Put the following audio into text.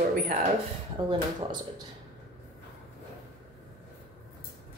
We have a linen closet.